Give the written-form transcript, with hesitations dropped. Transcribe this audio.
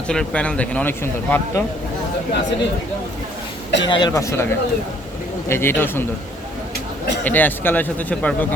আঁচলের প্যানেল দেখেন অনেক সুন্দর, মাত্র 3500 টাকা। এই যে এটাও সুন্দর, এটা অ্যাশ কালারের সাথে হচ্ছে পার্পল।